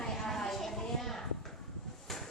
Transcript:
อะไรคะเนี่ย